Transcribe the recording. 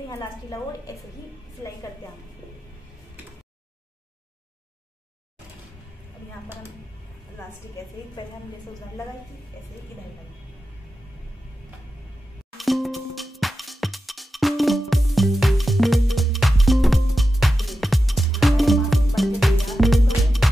यहाँ लास्टिक लगाओ और ऐसे ही सिलाई करते आना। अब यहाँ पर हम लास्टिक ऐसे ही पहले हम जैसे उधर लगाई थी ऐसे ही इधर लगाई। देखिए हमारा ये मास्क बन के तैयार हो चुका है।